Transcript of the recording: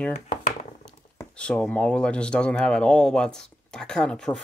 Here. So Marvel Legends doesn't have at all, but I kind of prefer.